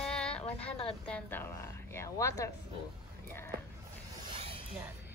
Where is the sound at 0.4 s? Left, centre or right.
Left.